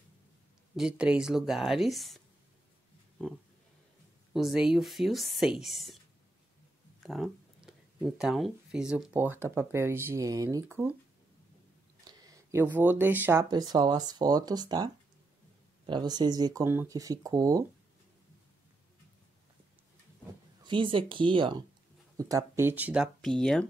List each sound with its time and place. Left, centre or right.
0.7 s speech: centre
4.3 s speech: centre
7.0 s speech: centre
12.0 s speech: centre
15.9 s speech: centre
20.6 s speech: right; by 23.7 s centre